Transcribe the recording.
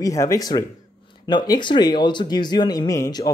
We have X-ray. Now X-ray also gives you an image of